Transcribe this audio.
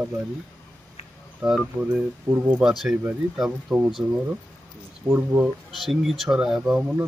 বাড়ি, তারপরে পূর্ব বাছাই বাড়ি, তারপর তমুচঙ্গর পূর্ব সিঙ্গিছড়া এবং।